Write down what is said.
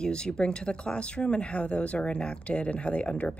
You bring to the classroom and how those are enacted and how they underpin.